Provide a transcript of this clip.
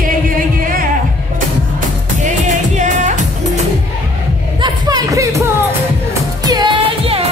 Yeah, yeah, yeah. Yeah, yeah, yeah. That's right, people. Yeah, yeah.